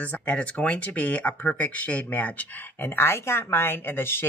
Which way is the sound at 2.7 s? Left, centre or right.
Left.